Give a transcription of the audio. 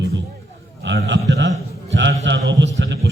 আর আপনারা যার যার অবস্থানে।